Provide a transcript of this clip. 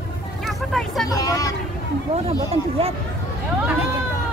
Nyapa ta iso kok mboten? Mboten diet.